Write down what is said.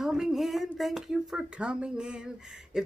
Coming in. Thank you for coming in. If